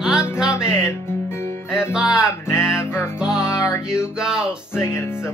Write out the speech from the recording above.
I'm coming. If I'm never far, you go singing. It's a